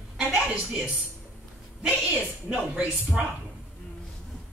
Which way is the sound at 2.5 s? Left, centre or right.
Right.